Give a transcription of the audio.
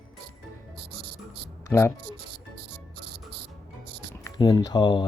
รับ เงินทอน